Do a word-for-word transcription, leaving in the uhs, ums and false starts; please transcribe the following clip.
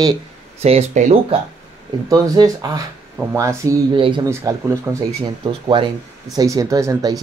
Se despeluca. Entonces, ah, ¿cómo así? Yo ya hice mis cálculos con seiscientos cuarenta, seiscientos sesenta y cinco.